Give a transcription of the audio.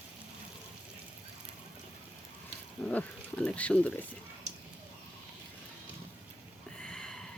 অনেক সুন্দর হয়েছে।